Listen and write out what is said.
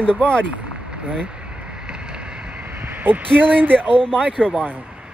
The body, right? Or killing the old microbiome.